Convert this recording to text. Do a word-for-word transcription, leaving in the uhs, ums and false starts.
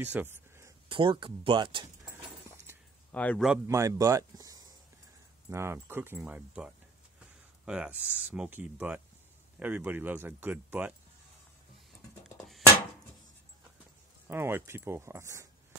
Piece of pork butt. I rubbed my butt. Now I'm cooking my butt. Look at that smoky butt. Everybody loves a good butt. I don't know why people...